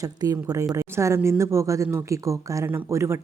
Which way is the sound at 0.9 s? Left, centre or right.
Right.